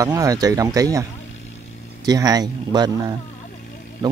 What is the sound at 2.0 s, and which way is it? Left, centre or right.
Speech, centre.